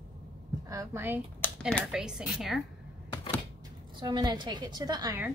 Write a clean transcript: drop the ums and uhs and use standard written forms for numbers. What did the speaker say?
of my interfacing here. So I'm going to take it to the iron.